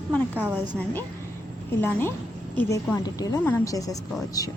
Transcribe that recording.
మనకు కావాల్సినన్ని ఇలానే ఇదే క్వాంటిటీలో మనం చేసేసుకోవచ్చు.